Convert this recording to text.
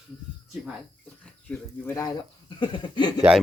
ชิบหาย อยู่ไม่ได้แล้ว ย้าย